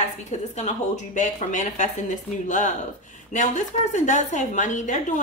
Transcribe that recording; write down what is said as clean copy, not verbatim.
Because it's going to hold you back from manifesting this new love. Now, this person does have money. They're doing